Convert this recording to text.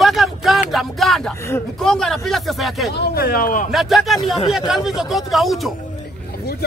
Mpaka Mkanda, Mganda, Mkongo anapiga siasa ya Kenya. Nataka niambie Calvin Okoth Gaucho.